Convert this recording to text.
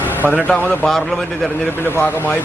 18-ാമത് parliament തെരഞ്ഞെടുപ്പിന്റെ ഭാഗമായി.